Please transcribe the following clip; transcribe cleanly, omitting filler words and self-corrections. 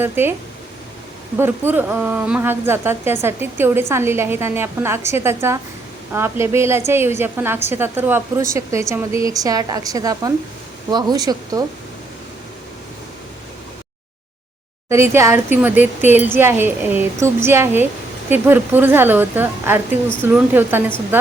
ते भरपूर महाग जातात, त्यासाठी तेवढेच आणलेले आहेत. आणि आपण अक्षताचा आपल्या बेलाच्या ऐवजी आपण अक्षता तर वापरूच शकतो. याच्यामध्ये 108 अक्षता आपण वाहू शकतो. तर इथे आरतीमध्ये तेल जे आहे, तूप जे आहे ते भरपूर झालं होतं. आरती उचलून ठेवताना सुद्धा.